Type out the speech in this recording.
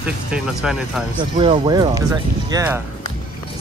15 or 20 times. That we're aware of. It's like, yeah.